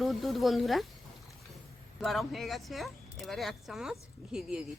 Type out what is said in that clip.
দুধ বন্ধুরা। গরম হয়ে গেছে, এবারে 1 চামচ ঘি দিয়ে দিচ্ছি।